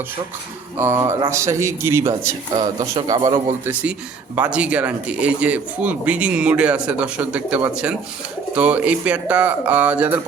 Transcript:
দর্শক, রাজশাহী গিরিবাজ। দর্শক আবারও বলতেছি, বাজি গ্যারান্টি। এই যে ফুল ব্রিডিং মুডে আছে দর্শক, দেখতে পাচ্ছেন। তো এই পেয়ারটা যাদের